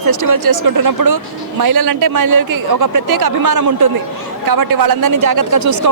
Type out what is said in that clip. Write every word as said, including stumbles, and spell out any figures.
Festival చేసుకుంటున్నప్పుడు మహిళలు అంటే మహిళలకి ఒక ప్రత్యేక అభిమానం ఉంటుంది కాబట్టి వాళ్ళందరినీ జాగ్రత్తగా చూసుకో.